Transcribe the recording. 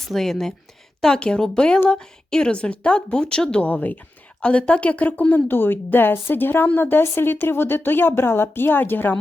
Рослини. Так я робила, і результат був чудовий. Але так як рекомендують 10 грам на 10 літрів води, то я брала 5 грам.